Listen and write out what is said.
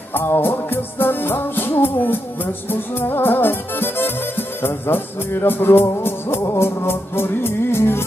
A orkestar našu pesmu zna, kad zasvira prozor otvori.